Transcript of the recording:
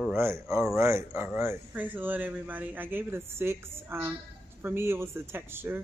All right, all right, all right. Praise the Lord, everybody. I gave it a 6. For me, it was the texture.